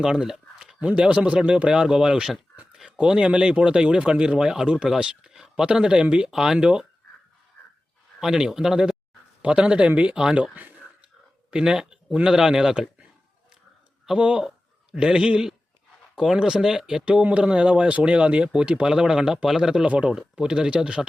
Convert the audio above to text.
കാണുന്നില്ല. മുൻ Devaswom president Prayar Gopalakrishnan, Konni MLA ഇപ്പോഴത്തെ UDF കൺവീനറുമായ Adoor Prakash, Pathanamthitta MP Antonio, എന്താണ് അദ്ദേഹം? പത്തനംതിട്ട MP Anto, പിന്നെ ഉന്നതരായ നേതാക്കൾ. അപ്പോൾ ഡൽഹിയിൽ കോൺഗ്രസിൻ്റെ ഏറ്റവും മുതിർന്ന നേതാവായ സോണിയാഗാന്ധിയെ പോറ്റി പലതവണ കണ്ട പലതരത്തിലുള്ള ഫോട്ടോ ഉണ്ട്. പോറ്റി ധരിച്ച ഷർട്ട്.